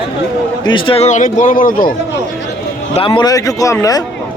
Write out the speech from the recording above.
30 টাকা করে, অনেক বড় বড় তো। দাম মনে হয় একটু কম না?